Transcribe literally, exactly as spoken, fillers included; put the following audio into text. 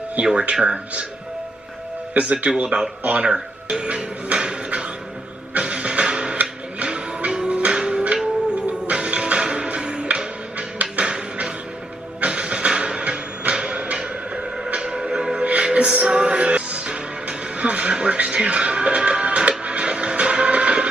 Your terms. This is a duel about honor. And so Oh, that works too.